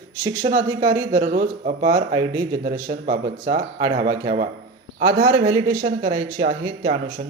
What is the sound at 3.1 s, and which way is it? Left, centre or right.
Speech, right.